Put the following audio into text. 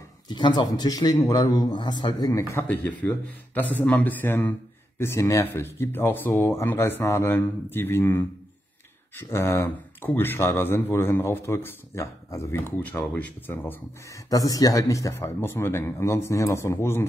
Die kannst du auf den Tisch legen oder du hast halt irgendeine Kappe hierfür. Das ist immer ein bisschen nervig. Gibt auch so Anreißnadeln, die wie ein Kugelschreiber sind, wo du hin rauf drückst. Ja, also wie ein Kugelschreiber, wo die Spitze dann rauskommt. Das ist hier halt nicht der Fall, muss man bedenken. Ansonsten hier noch so ein Hosen.